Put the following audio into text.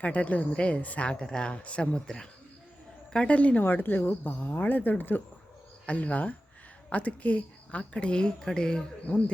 ಕಡಲು ಅಂದರೆ ಸಾಗರ, ಸಮುದ್ರ. ಕಡಲಿನ ಒಡಲು ಭಾಳ ದೊಡ್ಡದು ಅಲ್ವಾ? ಅದಕ್ಕೆ ಆ ಕಡೆ ಈ ಕಡೆ ಮುಂದೆ.